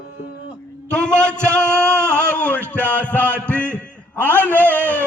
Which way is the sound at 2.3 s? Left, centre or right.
Left.